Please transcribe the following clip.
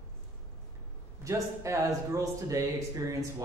Just as girls today experience